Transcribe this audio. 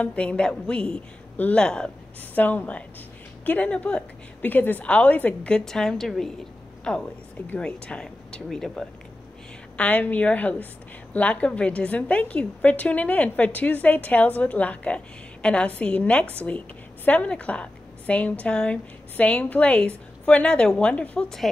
Something that we love so much. Get in a book, because it's always a good time to read. Always a great time to read a book. I'm your host, Laka Bridges, and thank you for tuning in for Tuesday Tales with Laka. And I'll see you next week, 7 o'clock, same time, same place, for another wonderful tale.